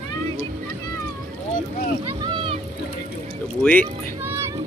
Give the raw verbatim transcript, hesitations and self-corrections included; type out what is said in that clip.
Kabuhi.